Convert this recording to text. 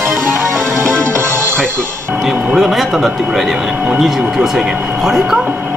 回復。ね、もう俺が何やったんだってぐらいだよね。もう25キロ制限。あれか？